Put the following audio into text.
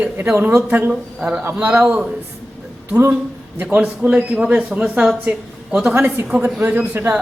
এটা অনুরোধ থাকলো। আর আপনারাও তুলুন যে কোন স্কুলে কীভাবে সমস্যা হচ্ছে, কতখানি শিক্ষকের প্রয়োজন সেটা।